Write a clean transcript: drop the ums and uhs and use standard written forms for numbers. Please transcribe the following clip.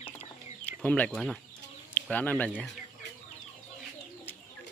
Phub nplaim kuv no, kuv noj nplaim ntxiv.